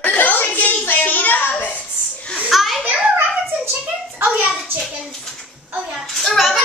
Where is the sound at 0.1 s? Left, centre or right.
Left.